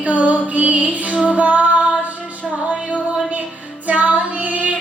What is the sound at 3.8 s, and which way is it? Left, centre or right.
Female singing, right.